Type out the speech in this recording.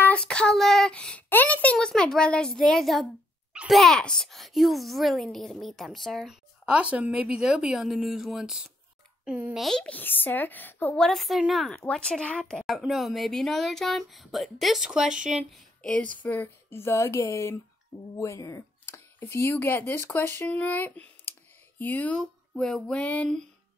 Color, anything with my brothers, they're the best. You really need to meet them, sir. Awesome. Maybe they'll be on the news once. Maybe, sir. But what if they're not? What should happen? I don't know. Maybe another time. But this question is for the game winner. If you get this question right, you will win.